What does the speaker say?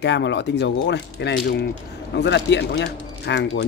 K một lọ tinh dầu gỗ này, cái này dùng nó rất là tiện các nhá. Hàng của.